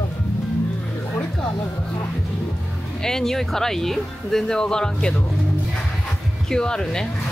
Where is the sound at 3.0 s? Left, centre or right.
Centre.